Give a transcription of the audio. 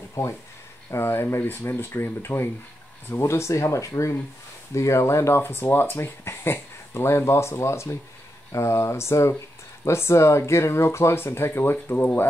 To point, and maybe some industry in between. So we'll just see how much room the land office allots me, the land boss allots me. So let's get in real close and take a look at the little